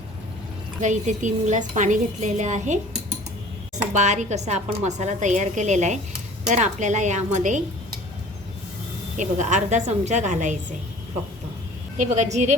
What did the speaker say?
बघा, इथे 3 ग्लास पाणी घेतलेलं आहे. असं बारीक असा आपण मसाला तयार केलेला आहे. तर आपल्याला यामध्ये हे बघा अर्धा चमचा घालायचा आहे फक्त. हे बघा, जिरे.